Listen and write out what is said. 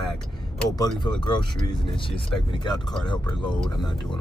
Whole buggy full of groceries, and then she expect me to get out the car to help her load. I'm not doing